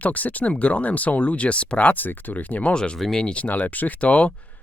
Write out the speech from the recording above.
Toksycznym gronem są ludzie z pracy, których nie możesz wymienić na lepszych, to.